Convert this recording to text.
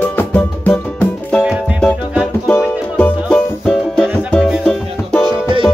Primeiro tempo jogado com muita emoção. Era essa primeira. Choquei.